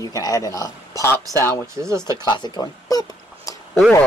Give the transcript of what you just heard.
You can add in a pop sound, which is just a classic going pop. Or